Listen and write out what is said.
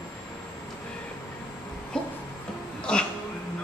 ほっ。あ。